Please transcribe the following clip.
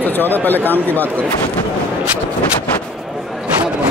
114 पहले काम की बात करो।